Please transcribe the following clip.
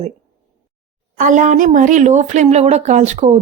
అలా అని మరీ లో ఫ్లేమ్లో కూడా కాల్చుకోవద్దు.